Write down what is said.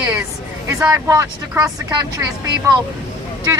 Is I've watched across the country as people do